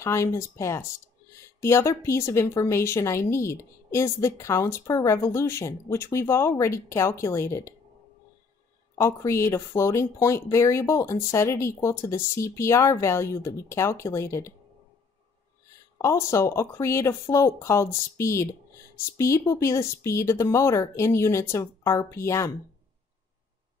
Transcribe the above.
Time has passed. The other piece of information I need is the counts per revolution, which we've already calculated. I'll create a floating point variable and set it equal to the CPR value that we calculated. Also, I'll create a float called speed. Speed will be the speed of the motor in units of RPM.